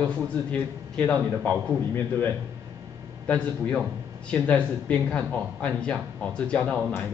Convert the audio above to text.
复制贴贴到你的宝库里面，对不对？但是不用，现在是边看哦，按一下哦，这加到我哪一个？